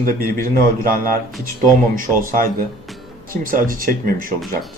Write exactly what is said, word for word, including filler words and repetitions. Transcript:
Birbirini öldürenler hiç doğmamış olsaydı kimse acı çekmemiş olacaktı.